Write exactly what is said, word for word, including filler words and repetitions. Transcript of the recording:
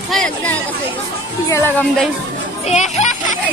खै कसैको। के लगाउँदै?